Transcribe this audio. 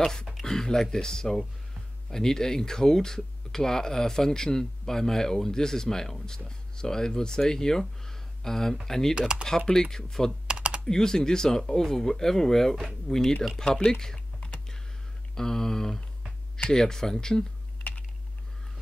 Like this. So I need an encode function by my own. This is my own stuff. So I would say here, I need a public, for using this over everywhere, we need a public shared function.